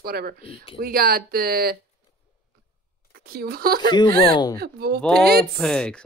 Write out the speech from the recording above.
Whatever. We got the Cubone. Cubone. Vulpix. Vulpix.